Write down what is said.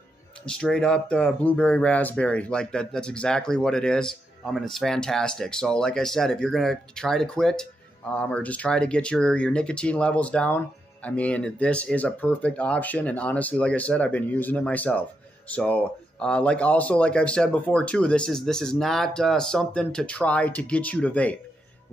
Straight up the blueberry raspberry, like that's exactly what it is. And it's fantastic. So like I said, if you're going to try to quit or just try to get your nicotine levels down, I mean, this is a perfect option. And honestly, like I said, I've been using it myself. So like I've said before too, this is not something to try to get you to vape.